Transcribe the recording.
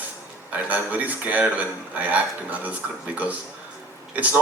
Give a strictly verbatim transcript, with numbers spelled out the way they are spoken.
And I'm very scared when I act in other script because it's not.